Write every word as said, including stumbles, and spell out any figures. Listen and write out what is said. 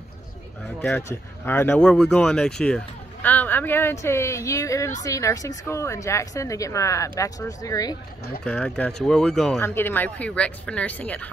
I got you. All right, now where we going next year? Um, I'm going to U M M C Nursing School in Jackson to get my bachelor's degree. Okay, I got you. Where we going? I'm getting my prereqs for nursing at